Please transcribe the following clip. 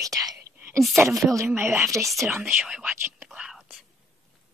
Tired. Instead of building my raft, I stood on the shore watching the clouds.